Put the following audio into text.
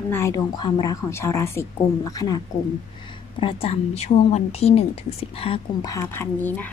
นายดวงความรักของชาวราศีกุมภ์ลัคนากุมภ์ ประจำช่วงวันที่1ถึง15 กุมภาพันธ์นี้นะคะ